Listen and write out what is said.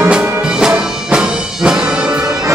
(no speech)